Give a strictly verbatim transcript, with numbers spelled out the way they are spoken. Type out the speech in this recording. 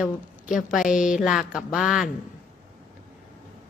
แกไปลากลับบ้าน